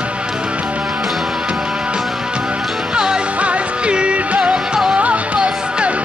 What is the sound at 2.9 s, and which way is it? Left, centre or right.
Music, right.